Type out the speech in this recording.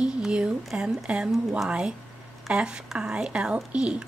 Gummyfile.